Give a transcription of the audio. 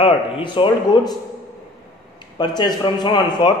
Third, he sold goods purchased from Sohan for